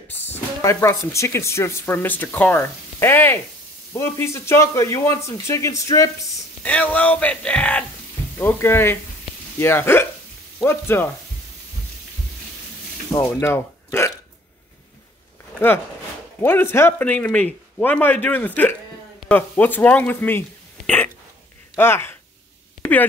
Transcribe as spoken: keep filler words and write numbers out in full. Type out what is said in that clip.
I brought some chicken strips for Mister Carr. Hey, blue piece of chocolate, you want some chicken strips? A little bit, Dad. Okay. Yeah. What the? Oh, no. Uh, what is happening to me? Why am I doing this? Uh, what's wrong with me? Ah. Maybe I